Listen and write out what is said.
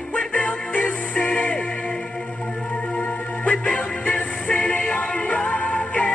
We built this city. We built this city on rock.